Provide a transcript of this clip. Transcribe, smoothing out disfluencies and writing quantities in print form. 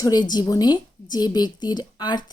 জীবনে যে ব্যক্তির আর্থিক।